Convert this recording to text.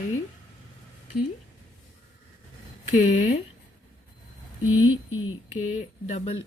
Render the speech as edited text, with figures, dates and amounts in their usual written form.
K E E K double.